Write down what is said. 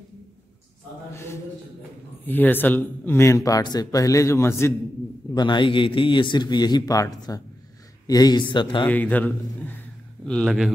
ये असल main part से पहले जो मस्जिद बनाई गई थी ये सिर्फ यही पार्ट था, यही हिस्सा था। ये इधर लगे।